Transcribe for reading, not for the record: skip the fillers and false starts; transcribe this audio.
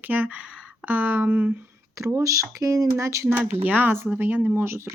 Таке трошки, наче нав'язливе, я не можу зрозуміти.